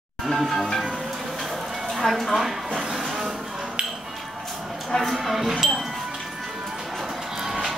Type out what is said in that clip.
Hau.